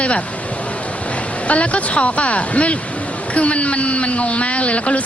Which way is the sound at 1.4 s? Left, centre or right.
Left.